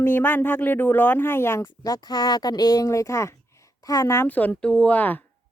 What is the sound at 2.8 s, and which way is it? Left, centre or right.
Speech, left.